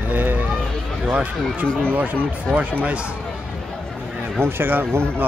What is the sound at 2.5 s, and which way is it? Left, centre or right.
Speech, centre.